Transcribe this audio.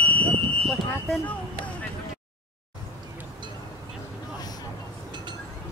What happened?